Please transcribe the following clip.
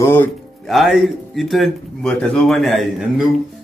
To ai ita ba ta zo bane ai yanzu.